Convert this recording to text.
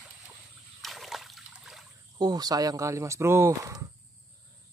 Sayang kali Mas Bro.